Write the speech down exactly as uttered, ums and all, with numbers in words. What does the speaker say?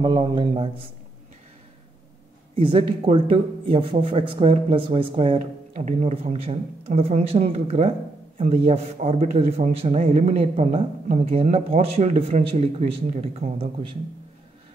Tamil Online Maths. Z equal to f of x square plus y square அப்படின்னு ஒரு function. அந்த ஃபங்க்ஷனில் இருக்கிற அந்த எஃப் ஆர்பிட்ரரி ஃபங்க்ஷனை எலிமினேட் பண்ணால் நமக்கு என்ன partial differential equation கிடைக்கும், அதான் கொஷின்.